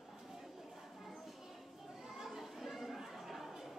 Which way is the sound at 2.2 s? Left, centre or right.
Centre.